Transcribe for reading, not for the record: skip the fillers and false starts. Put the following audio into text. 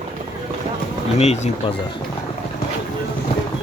Amazing Pazar.